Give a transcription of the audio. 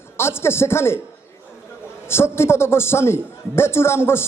আজকে সেখানে শক্তিপদ গোস্বামী, বেচুরাম গোস্বামী।